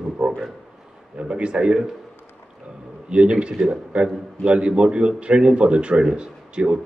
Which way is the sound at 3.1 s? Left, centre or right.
Right.